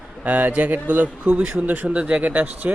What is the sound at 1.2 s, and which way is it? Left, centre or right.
Speech, right.